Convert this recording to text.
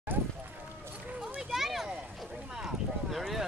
Oh, we got him! Bring him out. There he is.